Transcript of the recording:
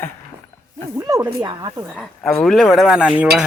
உள்ள விடலையா ஆட்டோவை? அவ உள்ள விட வேணாம், நீ வா.